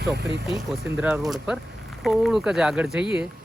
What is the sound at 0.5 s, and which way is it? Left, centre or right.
Speech, centre.